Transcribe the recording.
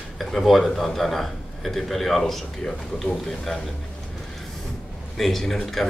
Että me voitetaan tänään heti peli alussakin jo, kun tultiin tänne. Niin siinä nyt kävi.